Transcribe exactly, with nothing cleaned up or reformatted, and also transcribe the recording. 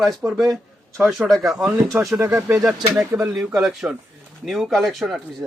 Price পড়বে ছয়শো টাকা, অনলি ছয়শো টাকায় পেয়ে যাচ্ছেন একেবারে new collection, new collection.